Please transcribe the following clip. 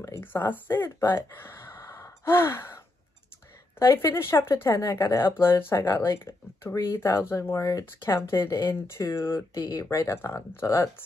Exhausted, but so I finished chapter 10. I got it uploaded, so I got like 3,000 words counted into the writeathon. So that's